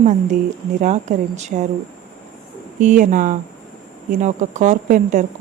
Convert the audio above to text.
మంది నిరాకరించారు. ఈయన ఒక కార్పెంటర్.